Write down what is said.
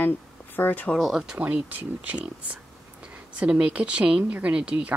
And for a total of 22 chains. So to make a chain, you're going to do